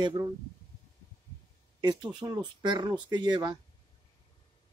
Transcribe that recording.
Chevron. Estos son los pernos que lleva.